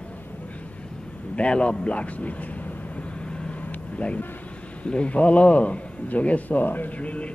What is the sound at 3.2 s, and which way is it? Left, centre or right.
Vehicle, left.